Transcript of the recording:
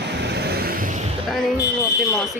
पता नहीं वो अपनी मौसी।